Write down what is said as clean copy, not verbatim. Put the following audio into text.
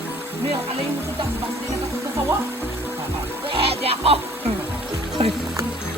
Mir, alay mo sa taas, basta na ako sawa. Eh, di ako.